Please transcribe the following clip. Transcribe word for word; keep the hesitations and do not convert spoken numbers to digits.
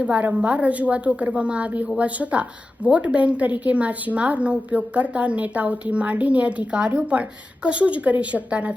વારંવાર રજૂઆતો કરવામાં આવી હોવા છતાં વોટ બેંક તરીકે માછીમારનો ઉપયોગ કરતા નેતાઓથી માંડીને અધિકારીઓ પણ કશું જ કરી શકતા નથી.